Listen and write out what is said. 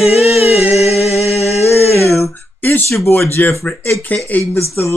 It's your boy Jeffrey, aka Mr.